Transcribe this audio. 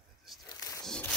Disturbance.